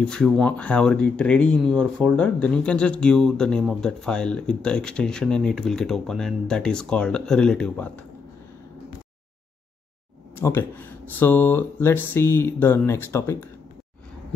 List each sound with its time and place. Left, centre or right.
0.0 s speech: centre
10.3 s speech: centre